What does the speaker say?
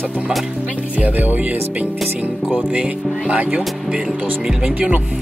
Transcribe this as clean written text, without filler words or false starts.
A tomar. El día de hoy es 25 de mayo del 2021.